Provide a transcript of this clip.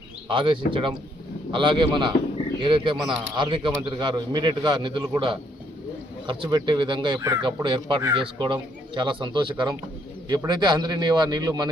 ఆదేశించడం, అలాగే మన ఏదైతే మన ఆర్థిక మంత్రి గారు ఇమ్మీడియట్గా నిధులు కూడా ఖర్చు పెట్టే విధంగా ఎప్పటికప్పుడు ఏర్పాట్లు చేసుకోవడం చాలా సంతోషకరం. ఎప్పుడైతే హంద్రీనీవా నీళ్లు మన